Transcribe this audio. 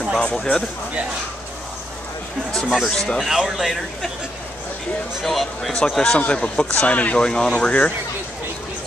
Bobblehead. Some other stuff. An hour later, show up. Looks like there's some type of book signing going on over here.